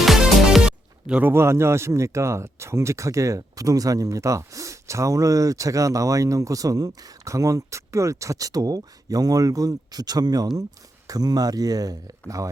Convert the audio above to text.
여러분 안녕하십니까? 정직하게 부동산입니다. 자, 오늘 제가 나와 있는 곳은 강원특별자치도 영월군 주천면 금마리에 나와